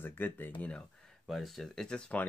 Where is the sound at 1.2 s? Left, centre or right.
Centre.